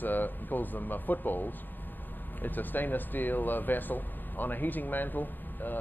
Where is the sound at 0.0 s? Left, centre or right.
Left.